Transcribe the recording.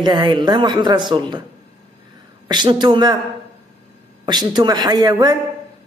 اله الا الله محمد رسول الله. واش نتوما حيوان؟